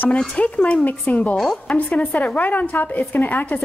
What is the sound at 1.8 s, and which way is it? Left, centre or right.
A woman's voice, left.